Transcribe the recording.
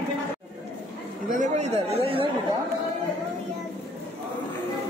इधर देखो, इधर इधर इधर बेटा।